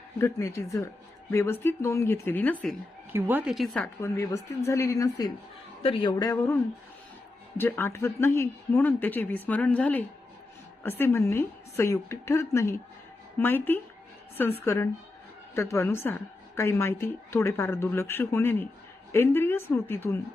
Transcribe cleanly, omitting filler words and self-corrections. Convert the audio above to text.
घटनेची जर व्यवस्थित नोंद घेतलेली नसेल किंवा त्याची साठवण व्यवस्थित झालेली नसेल, तर एवढ्यावरून जे आठवत नाही म्हणून त्याचे विस्मरण झाले असे म्हणणे संयुक्तिक ठरत नाही. माहिती संस्करण तत्वानुसार काही माहिती थोडेफार दुर्लक्ष होण्याने इंद्रिय स्मृतीतून.